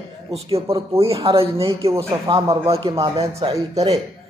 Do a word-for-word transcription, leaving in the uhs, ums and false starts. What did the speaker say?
उसके ऊपर कोई हरज नहीं कि वो सफ़ा मरवा के माबैन सई करे।